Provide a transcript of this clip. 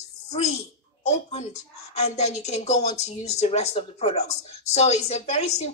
Free, opened, and then you can go on to use the rest of the products. So it's a very simple.